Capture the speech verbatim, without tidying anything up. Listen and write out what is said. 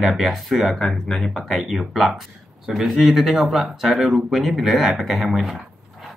Dah biasa akan sebenarnya pakai earplugs. So basically kita tengok pula cara rupanya bila I pakai helmet ni.